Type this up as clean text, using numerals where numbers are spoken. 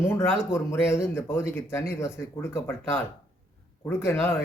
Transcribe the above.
3 நாளுக்கு ஒரு முறையாவது இந்த பகுதிக்கு தண்ணீர் வசதி கொடுக்கப்பட்டால் கொடுக்கனால.